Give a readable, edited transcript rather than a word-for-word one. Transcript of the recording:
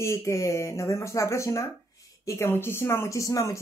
Y que nos vemos la próxima y que muchísimas, muchísimas, muchísimas.